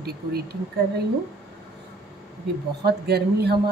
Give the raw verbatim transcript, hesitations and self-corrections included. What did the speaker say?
Decorating कर रही हूँ। अभी बहुत गर्मी हमारे।